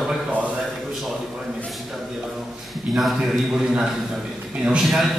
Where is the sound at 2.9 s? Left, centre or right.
Centre.